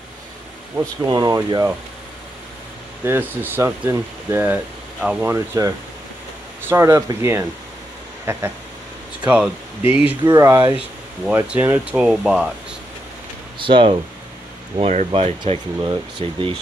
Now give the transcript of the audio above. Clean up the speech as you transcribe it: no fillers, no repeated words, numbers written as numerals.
What's going on, y'all? This is something that I wanted to start up again. It's called Dee's Garage, What's in a Toolbox. So, I want everybody to take a look, see these.